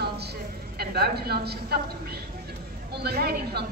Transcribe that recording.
En buitenlandse taptoes. Onder leiding van